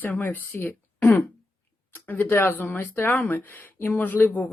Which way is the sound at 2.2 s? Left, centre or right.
Left.